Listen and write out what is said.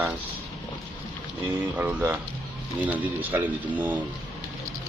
Ini kalau udah ini nanti sekalian dijemur.